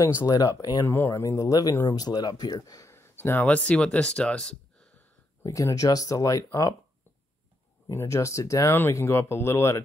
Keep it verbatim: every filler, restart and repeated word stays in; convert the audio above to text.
Things lit up and more. I mean, the living room's lit up here. Now let's see what this does. We can adjust the light up. We can adjust it down. We can go up a little at a